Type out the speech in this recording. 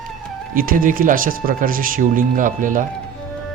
इथे देखील अशाच प्रकारचे शिवलिंग आपल्याला.